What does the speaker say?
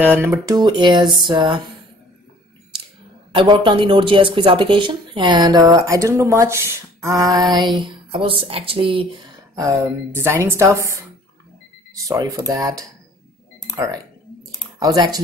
Number two is I worked on the NodeJS quiz application, and I didn't do much. I was actually designing stuff. Sorry for that. All right. I was actually